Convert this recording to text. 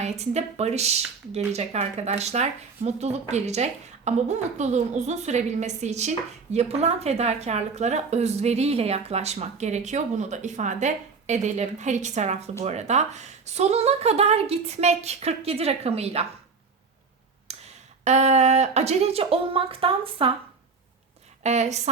Nihayetinde barış gelecek arkadaşlar. Mutluluk gelecek. Ama bu mutluluğun uzun sürebilmesi için yapılan fedakarlıklara özveriyle yaklaşmak gerekiyor. Bunu da ifade edelim. Her iki taraflı bu arada. Sonuna kadar gitmek 47 rakamıyla. Aceleci olmaktansa